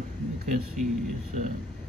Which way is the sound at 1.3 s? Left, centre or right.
Right.